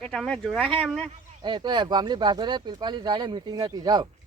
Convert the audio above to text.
એ તમે જોયા છે એમને? એ તો ગામની ભાગોરે પીલપાલી જાડે મીટિંગ હતી, જાઓ.